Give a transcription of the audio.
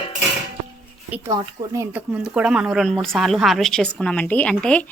ఈ తోటకూరని ఇంతకు ముందు కూడా మనం 2-3 సార్లు హార్వెస్ట్ చేసుకున్నామండి. అంటే